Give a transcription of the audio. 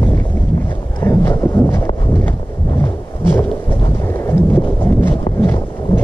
(no speech)